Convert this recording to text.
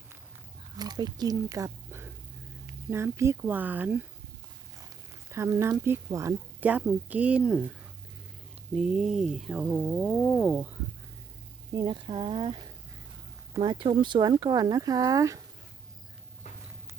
เอาไปกินกับ น้ำพริกหวาน ทำน้ำพริกหวานจ้ำกิน นี่ โอ้โห นี่นะคะ มาชมสวนก่อนนะคะ